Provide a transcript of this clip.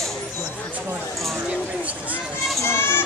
It's going to car.